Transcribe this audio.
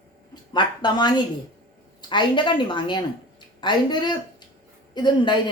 വട്ടമാങ്ങയില്ലേ, അതിന്റെ കണ്ണി മാങ്ങയാണ്. അതിന്റെ ഒരു ഇതുണ്ടായി.